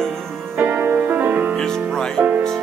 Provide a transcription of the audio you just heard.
Is right.